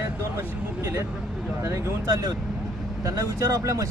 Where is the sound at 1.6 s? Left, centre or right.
Right.